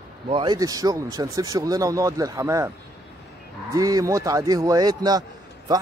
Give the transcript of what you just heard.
مواعيد الشغل، مش هنسيب شغلنا ونقعد للحمام، دي متعة، دي هوايتنا.